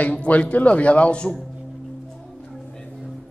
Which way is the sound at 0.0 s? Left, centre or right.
Left.